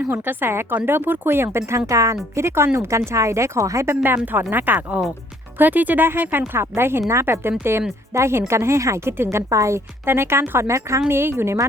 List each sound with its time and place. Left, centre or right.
0.1 s a woman's voice: right
1.9 s a woman's voice: right
4.5 s a woman's voice: right
9.5 s a woman's voice: right
11.1 s a woman's voice: right